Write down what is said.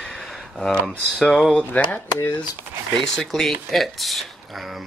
So that is basically it.